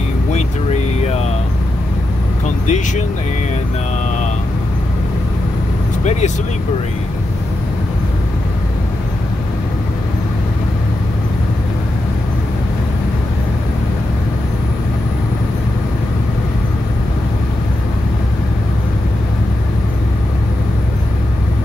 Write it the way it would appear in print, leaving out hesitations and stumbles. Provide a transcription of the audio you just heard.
Wintry condition, and it's very slippery.